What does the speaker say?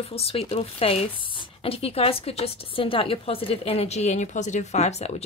Sweet little face. And if you guys could just send out your positive energy and your positive vibes, that would